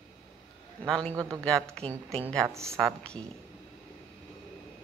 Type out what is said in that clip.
Na língua do gato, quem tem gato sabe que.